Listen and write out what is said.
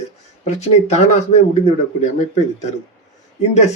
பிரச்சனை தானாகவே முடிந்துவிடக்கூடிய அமைப்பை இது தரும். இந்த